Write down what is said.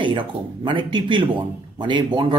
এরকম, মানে triple bond, মানে বন্ড।